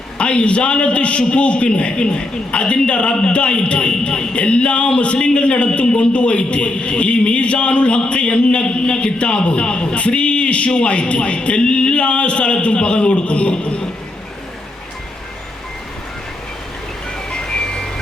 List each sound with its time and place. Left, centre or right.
0.2 s a man's voice: left
17.2 s music: centre